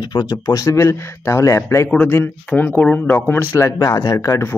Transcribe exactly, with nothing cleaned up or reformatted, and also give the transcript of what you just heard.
Possible তাহলে apply করে দিন, ফোন করুন। ডকুমেন্টস লাগবে আধার কার্ড।